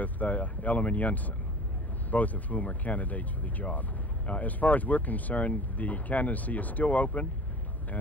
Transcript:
With Ellemann-Jensen, both of whom are candidates for the job. As far as we're concerned, the candidacy is still open.